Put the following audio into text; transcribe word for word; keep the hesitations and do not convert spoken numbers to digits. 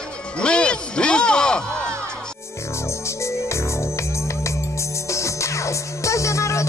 Ми Різдво! Кожен народ.